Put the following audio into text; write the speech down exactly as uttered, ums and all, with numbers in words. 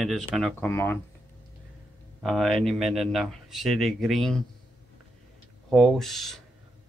It is gonna come on uh, any minute now. See the green hose?